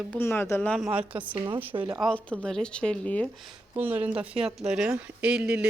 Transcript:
Bunlar da La markasının şöyle altılı reçelliği. Bunların da fiyatları 50 lira.